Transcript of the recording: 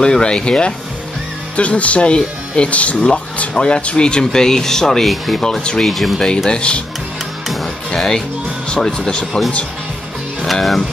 Blu-ray here. Doesn't say it's locked. Oh yeah, it's Region B. Sorry people, it's Region B this. Okay, sorry to disappoint.